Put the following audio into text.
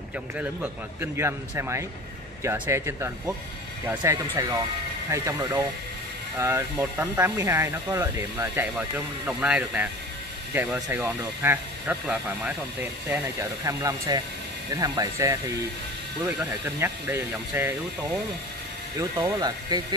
Trong cái lĩnh vực là kinh doanh xe máy, chở xe trên toàn quốc, chở xe trong Sài Gòn hay trong nội đô. 1 tấn 82 nó có lợi điểm là chạy vào trong Đồng Nai được nè, chạy vào Sài Gòn được ha, rất là thoải mái thuận tiện. Xe này chở được 25 xe đến 27 xe thì quý vị có thể cân nhắc. Đây là dòng xe yếu tố là cái.